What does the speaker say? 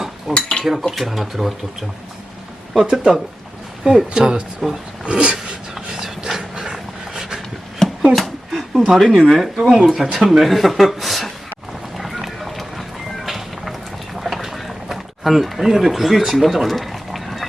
계란 껍질 하나 들어갔다 죠. 아, 됐다. 형, 자, 형 달인이네. 뜨거운 거 잘 참네. 한 아니 근데 고기 진간장 할래?